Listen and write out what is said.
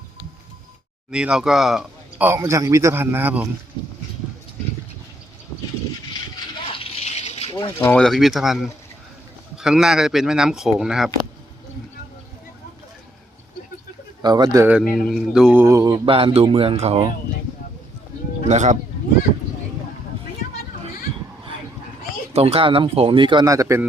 นี่เราก็ออกมาจากพิพิธภัณฑ์นะครับผม ออกมาจากพิพิธภัณฑ์ ข้างหน้าก็จะเป็นแม่น้ำโขงนะครับ เราก็เดินดูบ้านดูเมืองเขานะครับ ตรงข้ามน้ำโขงนี้ก็น่าจะเป็น